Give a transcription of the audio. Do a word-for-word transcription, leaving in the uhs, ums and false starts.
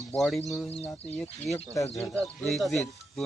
Body मिळून आता एक एक तास झाला, एक दीड दोन.